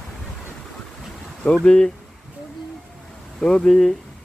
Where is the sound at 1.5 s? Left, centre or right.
Centre.